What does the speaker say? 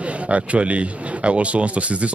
Actually, I also want to seize this.